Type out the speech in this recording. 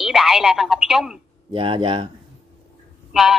Vĩ Đại là thằng học chung. Dạ dạ. Mà.